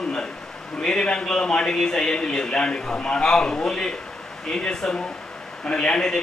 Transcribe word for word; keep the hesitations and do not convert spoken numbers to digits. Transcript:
ఉన్నది. ఇప్పుడు వేరే బ్యాంకులలో మార్టిగేజ్ అవన్నీ లేదు. ల్యాండ్ అవును. ఓన్లీ ఏం చేస్తాము, మన ల్యాండ్ అయితే.